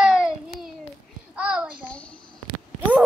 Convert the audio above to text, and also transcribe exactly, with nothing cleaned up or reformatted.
Here. Oh my god.